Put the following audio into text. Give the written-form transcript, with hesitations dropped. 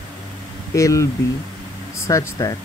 LB such that.